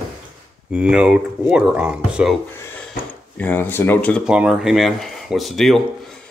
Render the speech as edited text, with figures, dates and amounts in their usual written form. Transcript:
No water on. So, yeah, it's a note to the plumber. Hey man, what's the deal?